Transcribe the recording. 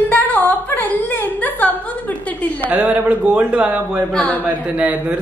എന്താണ് ഓപ്പൺ അല്ലേ, എന്താ സംഭവം പിടിച്ചിട്ടില്ല. അതേപോലെ നമ്മള് ഗോൾഡ് വാങ്ങാൻ പോയപ്പോൾ അതേമാതിരി തന്നെ ആയിരുന്നു. ഒരു